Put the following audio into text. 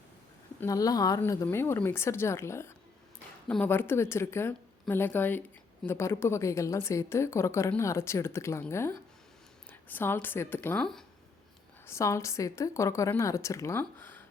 நல்லா ஆறுனதுமே ஒரு மிக்சர் ஜாரில் நம்ம வறுத்து வச்சுருக்க மிளகாய், இந்த பருப்பு வகைகள்லாம் சேர்த்து கொர கொரன்னு அரைச்சி எடுத்துக்கலாங்க. சால்ட் சேர்த்துக்கலாம். சால்ட் சேர்த்து கொர கொரன்னு அரைச்சிடலாம்.